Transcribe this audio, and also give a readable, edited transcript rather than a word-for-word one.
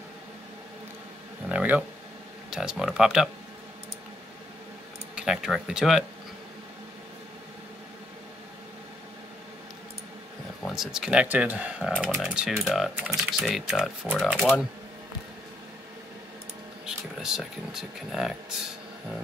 And there we go. Tasmota popped up. Connect directly to it. And once it's connected, 192.168.4.1. Just give it a second to connect. And